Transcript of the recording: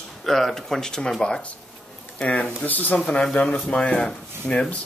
To point you to my box. And this is something I've done with my nibs.